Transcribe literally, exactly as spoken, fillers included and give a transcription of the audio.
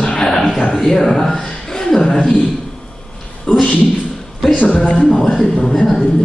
Non era mica vero, no? E allora lì uscì, penso per la prima volta, il problema delle